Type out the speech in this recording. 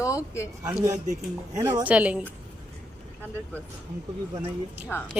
Okay. हम भी आज देखेंगे, है ना भाई? चलेंगे. 100%. हमको भी बनाइए. हाँ.